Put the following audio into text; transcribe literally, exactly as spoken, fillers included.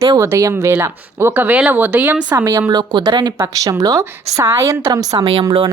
ఉదయం వేళ. ఒకవేళ ఉదయం సమయంలో కుదరని పక్షంలో సాయంత్రం సమయంలో.